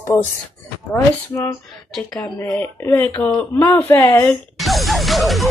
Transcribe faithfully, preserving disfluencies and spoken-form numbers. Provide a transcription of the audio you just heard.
Post Voice, czekamy Lego Marvel.